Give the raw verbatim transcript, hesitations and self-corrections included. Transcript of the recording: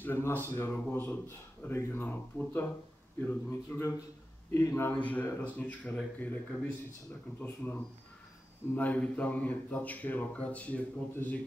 Ispred naselja Rogoza od regionalnog puta Pirot-Dimitrovgrad i naniže Rasnička reka i reka Bistrica. Dakle, to su nam najvitalnije tačke, lokacije, potezi.